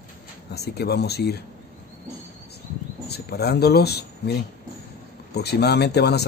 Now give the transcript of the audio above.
Así que vamos a ir separándolos. Miren, aproximadamente van a